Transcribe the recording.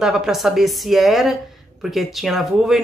Dava pra saber se era, porque tinha na vulva.